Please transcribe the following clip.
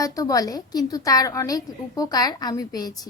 হয়তো বলে, কিন্তু তার অনেক উপকার আমি পেয়েছি।